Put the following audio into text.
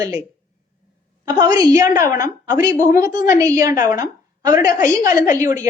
അല്ലേ? അപ്പൊ അവരില്ലാണ്ടാവണം, അവർ ഈ ഭൂമുഖത്ത് തന്നെ ഇല്ലാണ്ടാവണം, അവരുടെ കയ്യും കാലും തല്ലി ഓടിക്കണം.